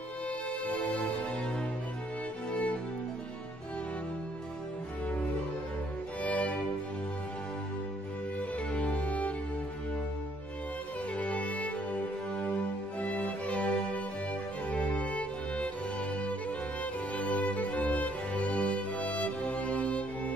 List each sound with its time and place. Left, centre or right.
0.7 s music: left
2.5 s music: left
6.2 s music: left
8.4 s music: left
11.1 s music: left